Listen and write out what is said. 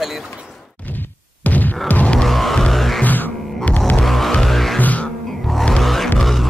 Salir.